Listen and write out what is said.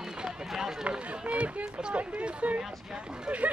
Let's go.